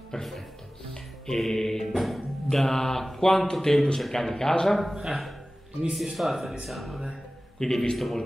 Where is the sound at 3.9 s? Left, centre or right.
Centre.